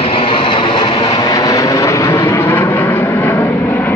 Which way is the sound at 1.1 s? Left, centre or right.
Left.